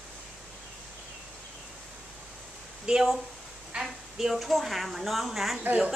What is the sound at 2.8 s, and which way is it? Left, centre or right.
Speech, centre.